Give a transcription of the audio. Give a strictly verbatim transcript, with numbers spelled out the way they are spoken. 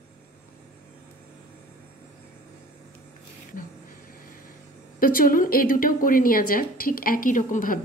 তো চলুন এই দুটোও করে নেওয়া যাক ঠিক একই রকমভাবে।